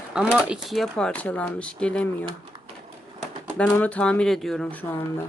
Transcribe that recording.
Ama ikiye parçalanmış, gelemiyor. Ben onu tamir ediyorum şu anda.